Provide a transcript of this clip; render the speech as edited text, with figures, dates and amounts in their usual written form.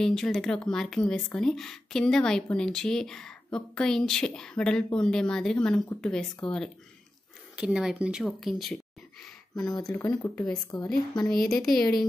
ఇంచుల దగ్గర ఒక మార్కింగ్ వేసుకొని కింద వైపు నుంచి 1 ఇంచు వెడల్పు ఉండే మాదిరిగా మనం కుట్టు వేసుకోవాలి. కింద వైపు నుంచి 1 ఇంచు మనం వదులుకొని కుట్టు వేసుకోవాలి. మనం ఏదైతే 7